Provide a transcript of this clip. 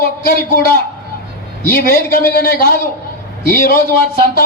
ఒక్కరికి కూడా ఈ వేదిక మీదనే కాదు, ఈ రోజు వారి సంతాప.